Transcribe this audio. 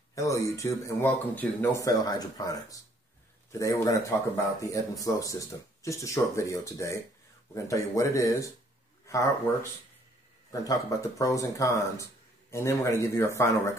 Hello YouTube, and welcome to No Fail Hydroponics. Today we're going to talk about the ebb and flow system. Just a short video today. We're going to tell you what it is, how it works. We're going to talk about the pros and cons, and then we're going to give you our final recommendation.